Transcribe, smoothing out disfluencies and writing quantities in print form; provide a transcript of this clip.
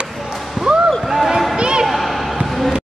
Woo! 20!